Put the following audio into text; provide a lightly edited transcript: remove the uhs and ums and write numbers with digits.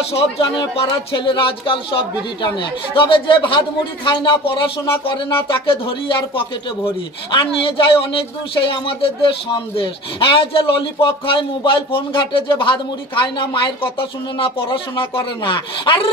সব জানে, পাড়ার ছেলেরা আজকাল সব বিড়ি টানে। তবে যে ভাত মুড়ি খায় না, পড়াশোনা করে না, তাকে ধরি আর পকেটে ভরি আর নিয়ে যায় অনেক দূর, সেই আমাদের দেশ সন্দেশ। হ্যাঁ, যে ললিপপ খায়, মোবাইল ফোন ঘাটে, যে ভাত মুড়ি খায় না, মায়ের কথা শুনে না, পড়াশোনা করে না, আর।